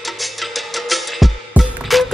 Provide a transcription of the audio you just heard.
(no speech)